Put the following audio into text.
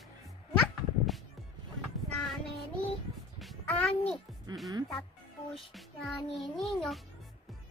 Na. Nanay ni Ani. Tapos nani Nino.